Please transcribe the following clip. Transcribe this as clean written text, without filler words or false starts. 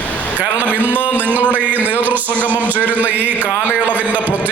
കാരണം ഇന്ന് നിങ്ങളുടെ ഈ നേതൃസംഗമം ചേരുന്ന ഈ കാലയളവിന്റെ